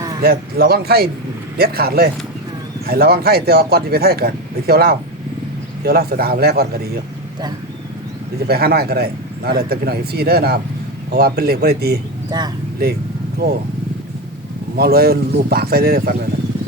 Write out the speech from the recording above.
และระวังไทยเด็ดขาดเลย ให้ระวังไทยแต่ว่าก่อนจะไปไทยก็ไปเที่ยวลาว เที่ยวลาวสดาวแรกก่อนก็ดีอยู่ จ้ะ หรือจะไปฮานอยก็ได้นะแล้วแต่พี่น้อง FC เด้อนะครับเพราะว่าเป็นเลขบ่ได้ตี จ้ะ เลขโอ้ หมอรวยรูปปากใส่ได้เลยฟันเลยนะ